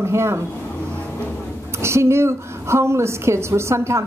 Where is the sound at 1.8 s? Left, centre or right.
Right.